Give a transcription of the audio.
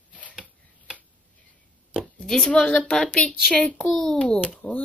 Здесь можно попить чайку.